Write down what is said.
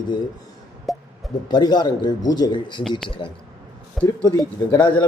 பரிகாரங்கள் பூஜைகள் செஞ்சிட்டு இருக்கிறாங்க. திருப்பதி வெங்கடாஜல.